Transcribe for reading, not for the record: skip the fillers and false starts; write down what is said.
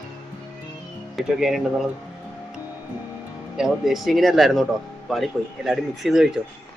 കഴിച്ചൊക്കെ എങ്ങനെയുണ്ടെന്നുള്ളത്. ഞാൻ ഉദ്ദേശിച്ചത് ഇങ്ങനെയല്ലായിരുന്നു കേട്ടോ, പാളിപ്പോയി. എല്ലാവരും മിക്സ് ചെയ്ത് കഴിച്ചോ.